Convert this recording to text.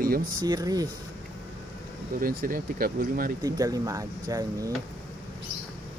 Sirih. Anthurium sirih 35.000. 35 aja ini.